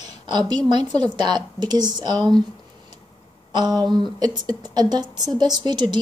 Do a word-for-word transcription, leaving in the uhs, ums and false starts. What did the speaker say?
Uh, be mindful of that, because, um, um, it's it, uh, that's the best way to deal.